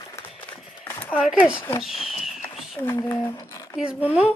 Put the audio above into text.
Arkadaşlar, şimdi biz bunu